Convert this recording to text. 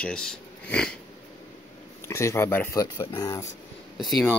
So he's probably about a foot, foot and a half. The female